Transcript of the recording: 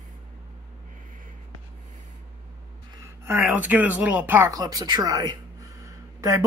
Alright, let's give this little apocalypse a try.